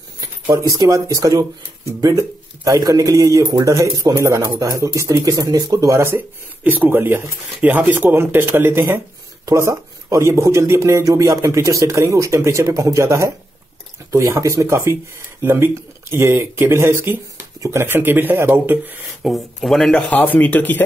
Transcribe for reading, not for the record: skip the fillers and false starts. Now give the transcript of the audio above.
और इसके बाद इसका जो बिड टाइट करने के लिए ये होल्डर है, इसको हमें लगाना होता है। तो इस तरीके से हमने इसको दोबारा से स्क्रू कर लिया है। यहाँ पे इसको अब हम टेस्ट कर लेते हैं थोड़ा सा, और ये बहुत जल्दी अपने जो भी आप टेम्परेचर सेट करेंगे उस टेम्परेचर पे पहुंच जाता है। तो यहाँ पे इसमें काफी लंबी ये केबल है, इसकी जो कनेक्शन केबल है अबाउट 1.5 मीटर की है।